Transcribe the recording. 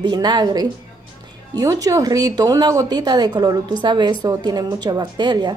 Vinagre. Y un chorrito, una gotita de cloro. Tú sabes, eso tiene mucha bacteria.